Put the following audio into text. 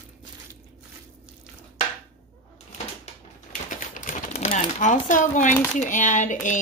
And I'm also going to add a